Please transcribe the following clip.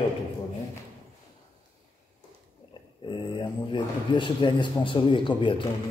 Tylko, nie? Ja mówię, po pierwsze to ja nie sponsoruję kobietom.